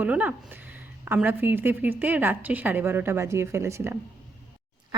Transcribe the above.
হলো না, আমরা ফিরতে ফিরতে রাত্রি 12:30 বাজিয়ে ফেলেছিলাম।